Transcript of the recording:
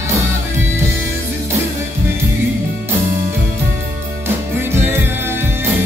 Is killing me when they